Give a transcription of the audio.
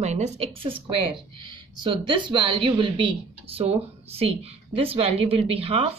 Minus x square. So this value will be, so see, this value will be half.